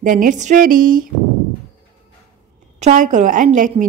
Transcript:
Then it's ready. Try karo and let me